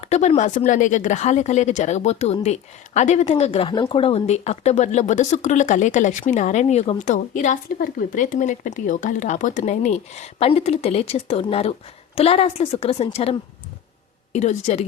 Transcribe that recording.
October మాసంలో అనేక గ్రహాల కలయిక జరగబోతూ ఉంది. అదేవిధంగా గ్రహణం కూడా ఉంది. అక్టోబర్లో బుధ శుక్రుల కలయిక లక్ష్మీ నారాయణ యోగంతో ఈ రాశుల వారికి విపరీతమైనటువంటి యోగాలు రాబోతున్నాయని పండితులు తెలియజేస్తూ ఉన్నారు. తులారాశిలో శుక్ర సంచారం ఈరోజు జరిగింది.